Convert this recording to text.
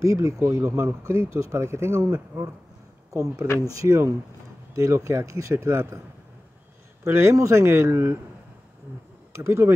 Bíblico y los manuscritos para que tengan una mejor comprensión de lo que aquí se trata. Pues leemos en el capítulo